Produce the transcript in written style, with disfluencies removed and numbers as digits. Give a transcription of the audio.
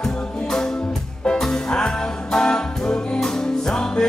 Cooking? How's about cooking something?